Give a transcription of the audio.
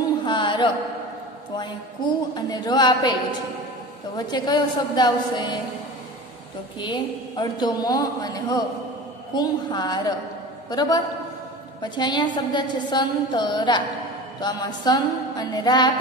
કુમ્હાર. તો અહીંયા કુ અને ર આપેલું છે, તો વચ્ચે કયો શબ્દ આવશે? તો કે અડધો મ અને હ, કુમ્હાર. બરોબર. પછી અહીંયા શબ્દ છે સંતરા. તો આમાં સન અને રા.